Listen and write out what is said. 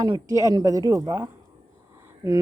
450 രൂപ.